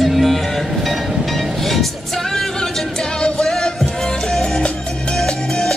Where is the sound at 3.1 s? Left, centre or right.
Centre.